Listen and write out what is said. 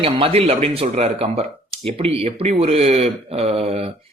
மதில் அப்படின்னு சொல்றாரு கம்பர். எப்படி ஒரு